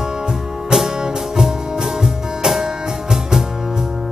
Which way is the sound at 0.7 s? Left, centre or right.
Centre.